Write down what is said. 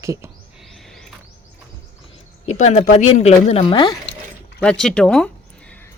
Okay, இப்போ அந்த பதியன்களை வந்து நம்ம வச்சிட்டோம்.